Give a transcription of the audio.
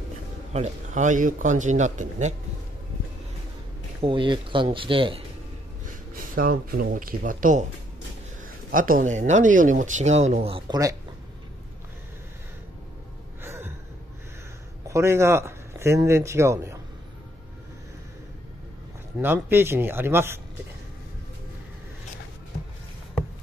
あれ、ああいう感じになってるね。こういう感じで、スタンプの置き場と、あとね、何よりも違うのはこれ。これが全然違うのよ。何ページにありますって。